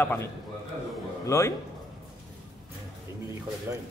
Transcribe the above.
Para mí. Gloin. Hijo de Gloin.